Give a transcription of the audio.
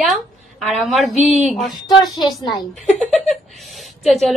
আর আমার বিগ কষ্টর শেষ নাই। চলো।